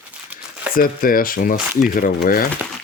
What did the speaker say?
Це теж у нас ігрове.